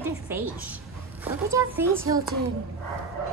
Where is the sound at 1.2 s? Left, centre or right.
Centre.